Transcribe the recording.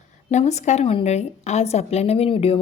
नमस्कार मंडळी, आज आपल्या नवीन व्हिडिओ.